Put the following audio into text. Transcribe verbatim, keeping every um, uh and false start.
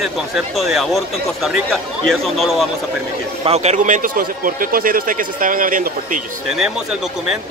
El concepto de aborto en Costa Rica y eso no lo vamos a permitir. ¿Bajo qué argumentos, por qué considera usted que se estaban abriendo portillos? Tenemos el documento.